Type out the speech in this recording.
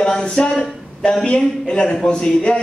Avanzar también es la responsabilidad.